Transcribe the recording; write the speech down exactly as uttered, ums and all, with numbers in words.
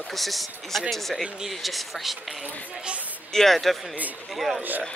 It's just easier to say. We needed just fresh air. Yeah, definitely. Yeah, yeah.